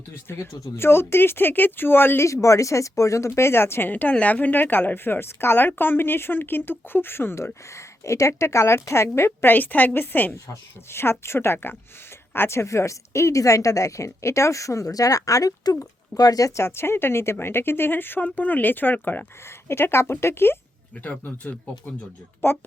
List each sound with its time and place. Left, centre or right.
0.3 s speech: left
2.2 s a woman's voice: left
9.5 s speech: left
10.9 s a woman's voice: left
16.6 s speech: left
19.6 s speech: left
21.0 s speech: left
22.4 s speech: left